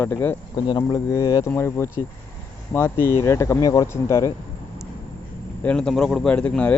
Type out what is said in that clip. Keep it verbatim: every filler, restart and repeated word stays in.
கொஞ்சம் நம்மளுக்கு ஏற்ற மாதிரி போச்சு, மாற்றி ரேட்டை கம்மியாக குறைச்சிருந்தாரு. எழுநூற்றம்பது ரூபா கொடுப்பா எடுத்துக்கினாரு.